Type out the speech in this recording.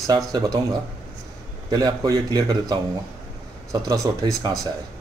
हिसाब से बताऊंगा। पहले आपको ये क्लियर कर देता हूँ 1728 कहाँ से आए।